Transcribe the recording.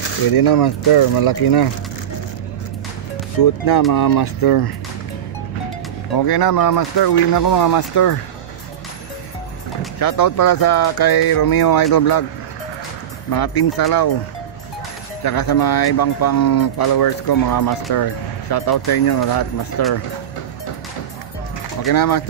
Pwede na, master, malaki na. Good na, mga master. Okay na, mga master, uwi na ako, mga master. Shoutout pala sa kay Romeo Idol Vlog, mga Team Salaw, tsaka sa mga ibang pang followers ko, mga master. Shoutout sa inyo lahat, master. Okay na, master.